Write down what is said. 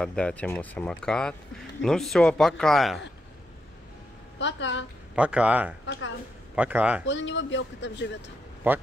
Отдать ему самокат. Ну все, пока. Пока. Пока. Пока. Пока. Вон у него белка там живет. Пока.